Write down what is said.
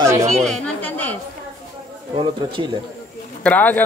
Chile, ¿no entendés? Con otro chile. Gracias.